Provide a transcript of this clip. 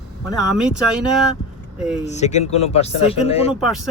মানে আমি চাই না এই সেকেন্ড কোনো পার্সন। সেকেন্ড কোনো পার্সন।